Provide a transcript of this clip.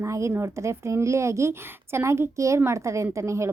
ಚೆನ್ನಾಗಿ ನೋಡ್ತಾರೆ, ಫ್ರೆಂಡ್ಲಿಯಾಗಿ ಚೆನ್ನಾಗಿ ಕೇರ್ ಮಾಡ್ತಾರೆ ಅಂತಲೇ ಹೇಳ್ಬೋದು.